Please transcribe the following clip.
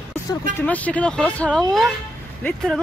بص أنا كنت ماشية كده وخلاص هروح، لقيت.